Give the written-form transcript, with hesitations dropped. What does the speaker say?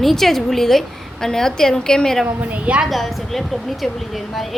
નીચે જ ભૂલી ગઈ અને અત્યારે હું કેમેરામાં મને યાદ આવે છે કે લેપટોપ નીચે ભૂલી ગઈ. મારે.